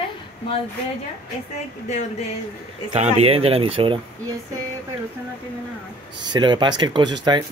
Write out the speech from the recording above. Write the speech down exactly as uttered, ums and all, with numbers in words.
Más bella. ¿Este de dónde es? Este También de la emisora. Y ese, pero usted no tiene nada. Sí, lo que pasa es que el coso está en...